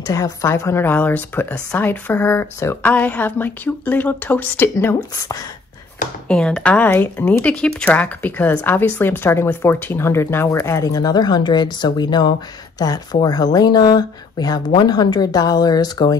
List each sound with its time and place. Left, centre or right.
0.0 s a woman's voice: left
2.8 s a woman's voice: left
6.2 s a woman's voice: centre; by 12.3 s left
12.7 s speech: left